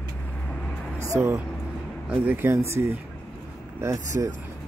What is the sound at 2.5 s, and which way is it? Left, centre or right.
Speech, right.